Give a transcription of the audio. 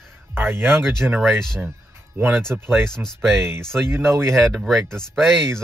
Our younger generation wanted to play some spades. So you know we had to break the spades.